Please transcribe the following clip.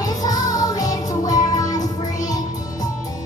It's home, it's where I'm free.